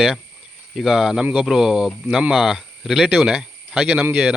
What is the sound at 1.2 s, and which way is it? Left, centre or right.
Speech, right.